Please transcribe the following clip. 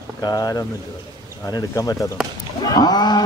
കാലൊന്നുമില്ല, ആന എടുക്കാൻ പറ്റാത്തതുകൊണ്ട്.